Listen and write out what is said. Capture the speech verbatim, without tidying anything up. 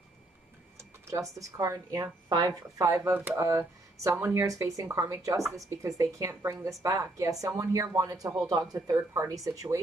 Justice card, yeah. Five, five of, uh, someone here is facing karmic justice because they can't bring this back. Yeah, someone here wanted to hold on to third-party situations.